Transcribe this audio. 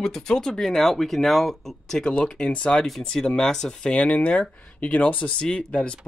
With the filter being out, we can now take a look inside. You can see the massive fan in there. You can also see that it's